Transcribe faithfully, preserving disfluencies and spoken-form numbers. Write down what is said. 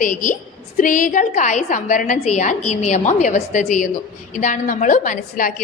സ്ത്രീകൾക്കായി സംവരണം ചെയ്യാൻ ഈ നിയമം വ്യവസ്ഥ ചെയ്യുന്നു. ഇതാണ് നമ്മൾ മനസ്സിലാക്കി.